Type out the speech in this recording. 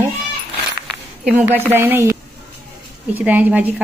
हे मुगाची डाळी नाही, याची डाळीची भाजी.